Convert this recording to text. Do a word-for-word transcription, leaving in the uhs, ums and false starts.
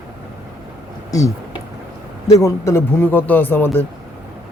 ই। দেখুন, তাহলে ভূমি কত আছে আমাদের?